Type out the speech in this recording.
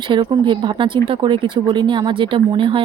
সেরকম ভাবনা চিন্তা করে কিছু বলিনি, আমার যেটা মনে হয়।